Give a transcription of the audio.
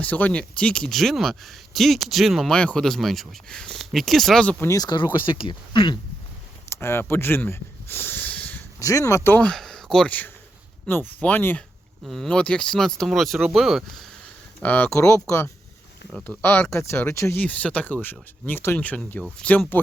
Сьогодні тільки Джинма має ходозменшувач. Які сразу по ній скажу косяки. По Джинмі. Джинма то корч. Ну, в плані, ну от як в 17-му році робили, коробка, тут арка ця, рычаги, все так і лишилося. Ніхто нічого не робив. Всім.